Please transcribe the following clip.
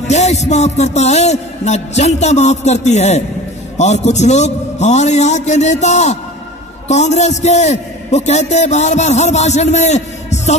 देश माफ करता है ना जनता माफ करती है। और कुछ लोग हमारे यहाँ के नेता कांग्रेस के, वो कहते हैं बार बार हर भाषण में।